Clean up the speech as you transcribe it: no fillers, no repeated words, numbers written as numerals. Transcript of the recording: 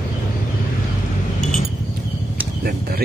Dan tarik.